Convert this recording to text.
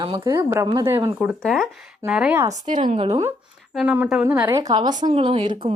நமக்கு பிரம்மதேவன் கொடுத்த நிறைய அஸ்திரங்களும் நம்மகிட்ட வந்து நிறைய கவசங்களும் இருக்கும்.